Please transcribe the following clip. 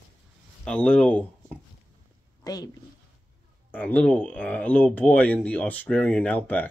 A little baby. A little boy in the Australian outback.